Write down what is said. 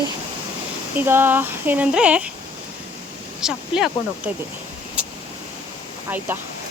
ಈಗ ಏನಂದರೆ ಚಪ್ಪಲಿ ಹಾಕೊಂಡು ಹೋಗ್ತಾ ಇದ್ದೀನಿ, ಆಯಿತಾ?